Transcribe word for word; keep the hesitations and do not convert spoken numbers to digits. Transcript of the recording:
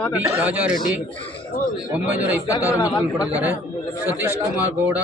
B Raja Reddy ಒಂಬೈನೂರ ಇಪ್ಪತ್ತಾರು ಮತಗಳನ್ನು ಪಡೆದಿದ್ದಾರೆ. ಸತೀಶ್ ಕುಮಾರ್ ಗೌಡ.